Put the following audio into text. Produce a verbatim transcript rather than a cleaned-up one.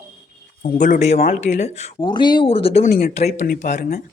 உங்களுடைய வாழ்க்கையில் ஒரே ஒரு தடவை நீங்கள் ட்ரை பண்ணி பாருங்கள்.